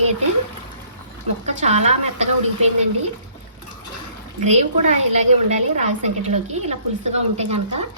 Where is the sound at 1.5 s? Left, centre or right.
Right.